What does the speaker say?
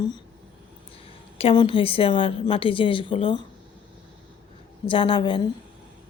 কেমন হয়েছে আমার মাটির জিনিসগুলো জানাবেন।